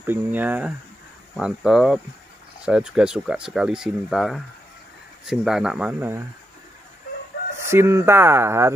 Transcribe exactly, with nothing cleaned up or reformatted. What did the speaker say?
Pinknya mantap. Saya juga suka sekali Sinta. Sinta anak mana? Sinta.